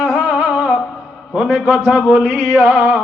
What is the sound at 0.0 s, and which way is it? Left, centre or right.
Music, right.